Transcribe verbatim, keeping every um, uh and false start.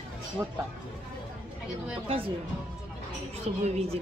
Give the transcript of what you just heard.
Вот так. Я вам показываю, чтобы вы видели.